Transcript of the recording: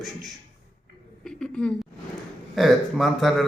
Pişmiş. Evet, mantarları.